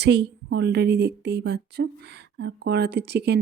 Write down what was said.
সেই অলরেডি দেখতেই পাচ্ছ। আর কড়াতে চিকেন।